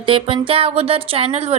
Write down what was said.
ते पण त्या अगोदर चॅनलवर.